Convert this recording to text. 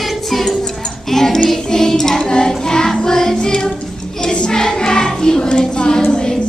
Toot. Everything that the cat would do, his friend Rat he would do it.